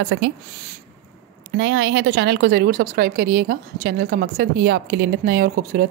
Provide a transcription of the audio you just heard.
सकें। नए आए हैं तो चैनल को ज़रूर सब्सक्राइब करिएगा। चैनल का मकसद ही है आपके लिए नित नए और ख़ूबसूरत।